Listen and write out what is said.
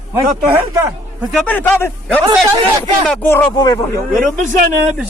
Ya tu hilde. Zebir tabi. Ya bisekine. Me gora bo ve. Yero bisene.